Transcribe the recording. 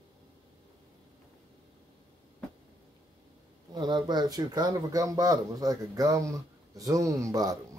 Well, not a bad shoe. Kind of a gum bottom. It's like a gum zoom bottom.